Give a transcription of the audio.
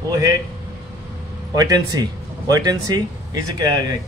वो है wait and see. Wait and see is.